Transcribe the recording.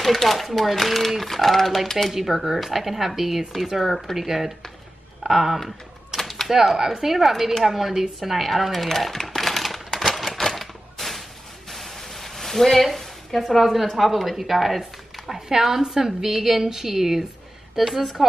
Picked out some more of these like veggie burgers. I can have these. These are pretty good. So I was thinking about maybe having one of these tonight. I don't know yet. With, guess what I was gonna top it with, you guys? I found some vegan cheese. This is called